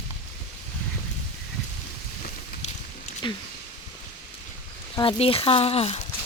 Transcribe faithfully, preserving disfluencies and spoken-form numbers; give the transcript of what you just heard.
สวัสดีค่ะ